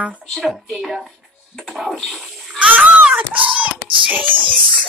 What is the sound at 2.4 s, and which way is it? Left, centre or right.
Water, right.